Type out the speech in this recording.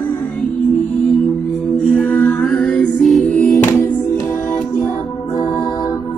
Ya Aziz ya Jabbar.